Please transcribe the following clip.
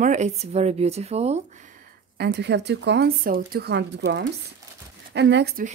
It's very beautiful. And we have two cones, so 200 grams. And next we